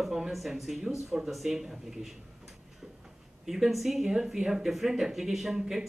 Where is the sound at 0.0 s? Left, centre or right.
Centre.